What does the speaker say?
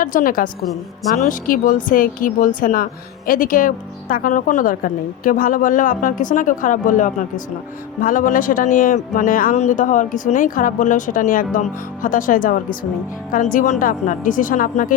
জন্য কাজ করুন। মানুষ কি বলছে কি বলছে না এদিকে তাকানোর কোনো দরকার নেই। কেউ ভালো বললেও আপনার কিছু না, কেউ খারাপ বললেও আপনার কিছু না। ভালো বললে সেটা নিয়ে মানে আনন্দিত হওয়ার কিছু নেই, খারাপ বললেও সেটা নিয়ে একদম হতাশায় যাওয়ার কিছু নেই। কারণ জীবনটা আপনার, ডিসিশন আপনাকেই।